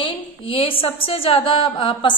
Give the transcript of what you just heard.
ये सबसे ज्यादा पसंद।